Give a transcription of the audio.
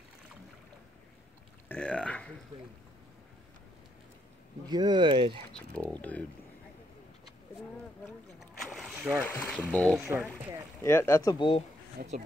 Yeah. Good. It's a bull, dude. Shark. It's a bull. Shark. Yeah, that's a bull. That's a